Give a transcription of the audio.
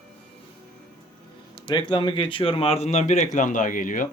Reklamı geçiyorum, ardından bir reklam daha geliyor.